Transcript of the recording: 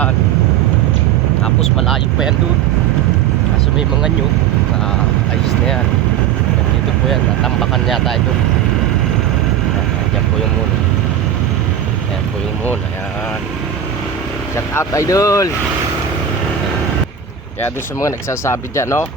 Tapos malayo pa yan doon. Kaso may mga nyug, ayos na yan. Dito po yan, natambakan yata ito. Ayan po yung muna. Ayan po yung muna. Ayan. Shout out, idol! Kaya doon sa mga nagsasabi dyan, no?